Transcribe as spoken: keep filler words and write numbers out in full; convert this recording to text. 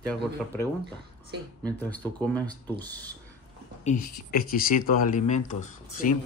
Te hago otra pregunta. Sí. Mientras tú comes tus exquisitos alimentos, Sí.